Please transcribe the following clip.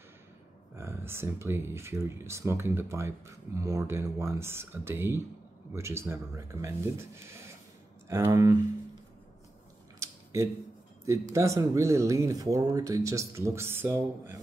Simply, if you're smoking the pipe more than once a day, which is never recommended. It doesn't really lean forward, it just looks so.